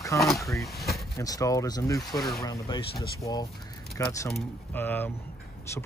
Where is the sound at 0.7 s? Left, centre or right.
Centre.